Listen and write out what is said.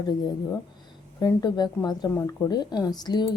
ಇದೆ ಅದು. Front back ಮಾತ್ರ ಮಾಡಿಕೊಡಿ. ಸ್ಲೀವ್.